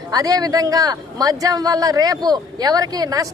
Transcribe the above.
అదేవిధంగా మద్యం వల్ల రేపు ఎవరికి నష్టం.